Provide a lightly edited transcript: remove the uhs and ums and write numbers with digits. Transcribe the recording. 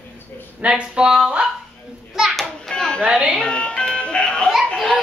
Next ball up. Ready?